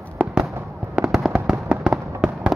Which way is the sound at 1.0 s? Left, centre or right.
Centre.